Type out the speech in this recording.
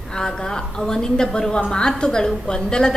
ಆಗ ಅವನಿಂದ ಬರುವ ಮಾತುಗಳು ಗೊಂದಲದ.